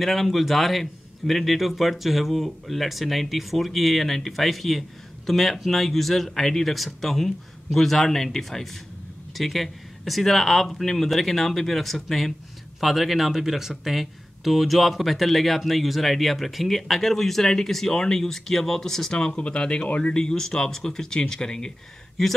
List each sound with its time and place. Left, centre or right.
0.0 s speech: centre
19.3 s speech: left